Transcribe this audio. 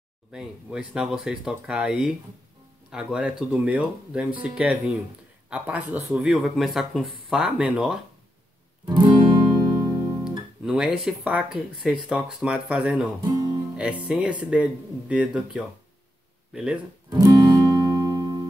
Bem, vou ensinar vocês a tocar aí. Agora é tudo meu, do MC Kevinho. A parte do assovio vai começar com Fá menor. Não é esse Fá que vocês estão acostumados a fazer, não. É sem esse dedo aqui, ó. Beleza?